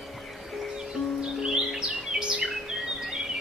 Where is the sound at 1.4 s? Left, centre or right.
Centre.